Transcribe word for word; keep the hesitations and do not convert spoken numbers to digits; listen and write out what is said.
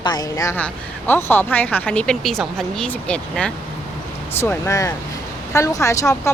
ไปนะคะอ๋อขออภัยค่ะ คันนี้เป็นปี สองพันยี่สิบเอ็ด นะ สวยมาก ถ้าลูกค้าชอบก็